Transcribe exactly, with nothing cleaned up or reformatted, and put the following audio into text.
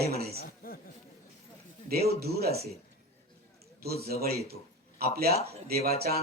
म्हणायचं. देव दूर असेल, तो जवळ येतो. आपल्या देवाच्या.